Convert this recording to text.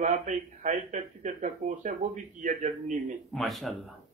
वहाँ पे एक हाई प्रैक्टिकल का कोर्स है, वो भी किया जर्मनी में। माशाअल्लाह।